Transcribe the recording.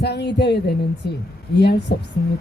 대상이 되어야 되는지 이해할 수 없습니다.